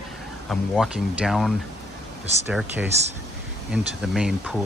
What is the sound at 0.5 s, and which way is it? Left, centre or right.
Speech, centre.